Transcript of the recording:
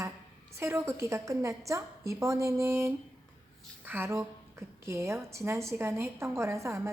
세로 긋기가 끝났죠? 이번에는 가로 긋기예요. 지난 시간에 했던 거라서 아마